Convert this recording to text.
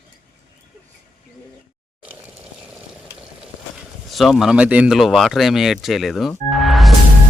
So మనమైతే ఇందులో water ఏమీ యాడ్ చేయలేదు.